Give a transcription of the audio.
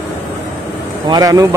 हमारे अनूप।